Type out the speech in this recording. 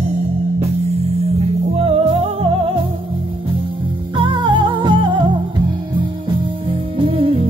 Whoa, oh.